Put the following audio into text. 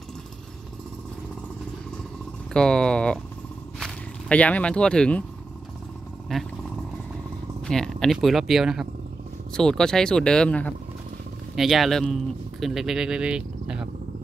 ก็ พยายามให้มันทั่วถึง นะ เนี่ยอันนี้ปุ๋ยรอบเดียวนะครับ สูตรก็ใช้สูตรเดิมนะครับ เนี่ยหญ้าเริ่มขึ้นเล็กๆๆๆนะครับ